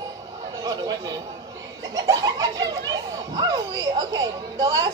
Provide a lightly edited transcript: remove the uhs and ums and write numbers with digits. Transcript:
Oh, the white man. Oh, wait, okay. The last.